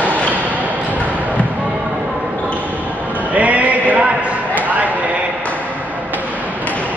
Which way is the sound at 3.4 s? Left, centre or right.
Right.